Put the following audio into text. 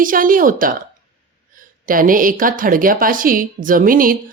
बुद्धिशाली होता. त्याने एका थडग्यापाशी जमिनीत.